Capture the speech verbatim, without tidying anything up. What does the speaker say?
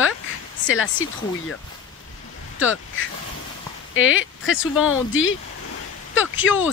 Tök, c'est la citrouille. Tök. Et très souvent on dit Tokyo.